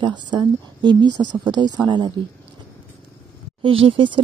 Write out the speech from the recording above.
Personne est mise dans son fauteuil sans la laver. Et j'ai fait cela.